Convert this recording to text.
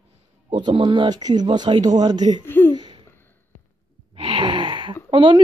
O zamanlar Kürbas Haydo vardı. Ananı.